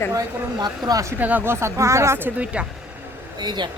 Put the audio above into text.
ক্রয় করুন মাত্র 80 টাকা গজ। আর আরো আছে দুইটা। এই যে।